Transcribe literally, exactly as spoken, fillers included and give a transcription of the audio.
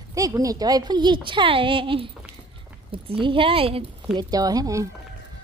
Thế cũng nhớ cho em phân gì chạy gì hết nhớ cho hết.